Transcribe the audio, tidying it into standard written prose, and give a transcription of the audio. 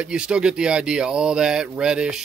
But you still get the idea. All that reddish